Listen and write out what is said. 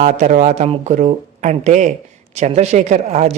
ఆ తర్వాత ముగ్గురు అంటే చంద్రశేఖర్.